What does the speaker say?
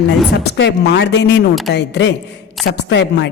Subscribe ಮಾಡ್ದೇನೆ ನೋಡ್ತಾ ಇದ್ರೆ ಸಬ್ಸ್ಕ್ರೈಬ್ ಮಾಡಿ.